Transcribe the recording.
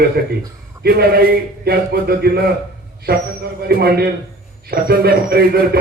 ती लढाई त्याच पद्धतीनं शासन दरबारी मांडेल. शासन दरबारी जर.